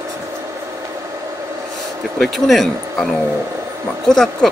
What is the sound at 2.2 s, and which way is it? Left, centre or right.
Speech, centre.